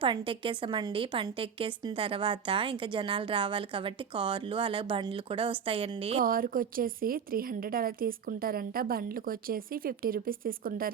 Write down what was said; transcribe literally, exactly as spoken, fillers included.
పంట ఎక్కేసామండి. పంట ఎక్కేసిన తర్వాత ఇంకా జనాలు రావాలి కాబట్టి కార్లు అలా బండ్లు కూడా వస్తాయండి. కారుకు వచ్చేసి త్రీ హండ్రెడ్ అలా తీసుకుంటారంట. బండ్లకు వచ్చేసి ఫిఫ్టీ రూపీస్ తీసుకుంటారు.